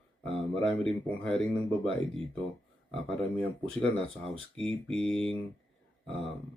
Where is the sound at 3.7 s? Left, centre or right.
Centre.